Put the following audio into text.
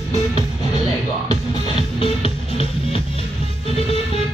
Lego.